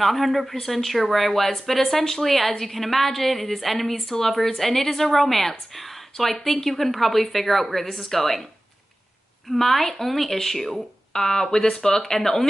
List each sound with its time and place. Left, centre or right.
0.0 s a woman's voice: centre
9.6 s a woman's voice: centre
11.1 s a woman's voice: centre